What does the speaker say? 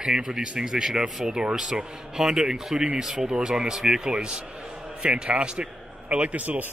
Paying for these things, they should have full doors. So Honda including these full doors on this vehicle is fantastic. I like this little